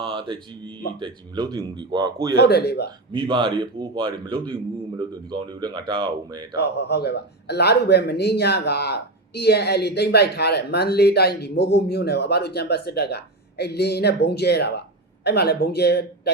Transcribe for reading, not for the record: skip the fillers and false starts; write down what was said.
တက်ကြီးပြီတက်ကြီးမလုပ်သင့်ဘူးဒီကွာကိုယ့်ရဲ့ ဟုတ်တယ်လေဗျ။ မိဘတွေအဖိုးအဖွားတွေမလုပ်သင့်ဘူးမလုပ်သင့်ဒီကောင်တွေကိုလည်းငါတားအောင်မယ်တား ဟုတ်ဟုတ်ကဲ့ပါ။အလားတူပဲမနေ့ညက TNLA တိမ့်ပိုက်ထားတဲ့မန္တလေးတိုင်းဒီမိုးကုတ်မြို့နယ်ကိုအဘတို့ကြံပတ်စစ်တပ်ကအဲ့လင်နဲ့ဘုံကျဲတာပါ။အဲ့မှာလည်းဘုံကျဲ။